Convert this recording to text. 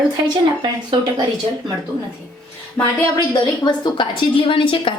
થાય છે ને આપણને 100% રિઝલ્ટ મળતું નથી. માટે આપણે દરેક વસ્તુ કાચી જ લેવાની છે.